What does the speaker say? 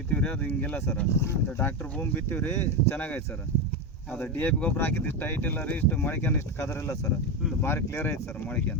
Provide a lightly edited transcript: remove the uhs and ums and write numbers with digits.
ಬಿತ್ತೀವ್ರಿ, ಅದು ಹಿಂಗಿಲ್ಲ ಸರ್. ಇದು ಡಾಕ್ಟರ್ ಭೂಮಿ ಬಿತ್ತೀವ್ರಿ, ಚೆನ್ನಾಗೈತೆ ಸರ್. ಅದು DAP ಗೊಬ್ಬರ ಹಾಕಿದ್ದು ಇಷ್ಟು ಟೈಟ್ ಇಲ್ಲ ರೀ, ಇಷ್ಟು ಮೊಳಕೆನ ಇಷ್ಟು ಕದರಿಲ್ಲ ಸರ್. ಇದು ಭಾರಿ ಕ್ಲಿಯರ್ ಐತೆ ಸರ್ ಮೊಳಕೆನ.